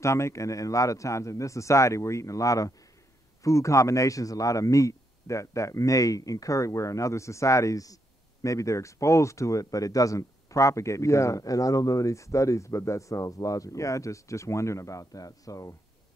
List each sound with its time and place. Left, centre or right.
0.0 s a man's voice: left